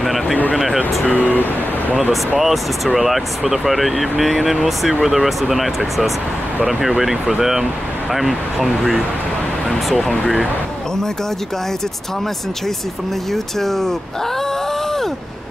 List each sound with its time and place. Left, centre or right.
0.0 s a sound: centre
1.3 s vehicle: left
2.3 s speech: centre
9.7 s speech: centre
13.3 s speech: centre